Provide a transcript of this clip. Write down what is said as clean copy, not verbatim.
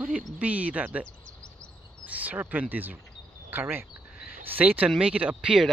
Could it be that the serpent is correct? Satan make it appear.